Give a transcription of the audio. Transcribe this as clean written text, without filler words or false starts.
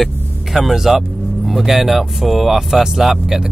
The camera's up. We're going out for our first lap, get the